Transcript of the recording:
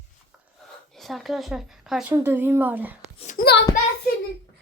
Neyse arkadaşlar, kardeşimi döveyim bari. Lan ben senin.